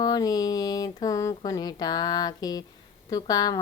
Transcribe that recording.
कोणी थुंकून टाकी. तुका.